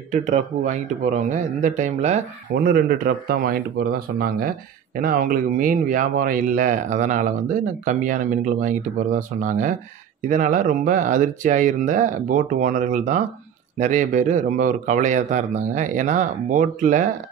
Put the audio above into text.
8 ட்ரப்பு வாங்கிட்டு போகிறவங்க இந்த டைமில் 1-2 ட்ரப் தான் வாங்கிட்டு போகிறதா சொன்னாங்க. ஏன்னா அவங்களுக்கு மீன் வியாபாரம் இல்லை, அதனால் வந்து நான் கம்மியான மீன்கள் வாங்கிட்டு போகிறதா சொன்னாங்க. இதனால் ரொம்ப அதிர்ச்சியாக இருந்த போட்டு ஓனர்கள் தான் நிறைய பேர் ரொம்ப ஒரு கவலையாக தான் இருந்தாங்க. ஏன்னா போட்டில்.